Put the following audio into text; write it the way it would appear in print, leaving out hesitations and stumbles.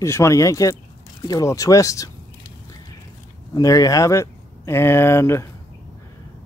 You just want to yank it, give it a little twist, and there you have it. And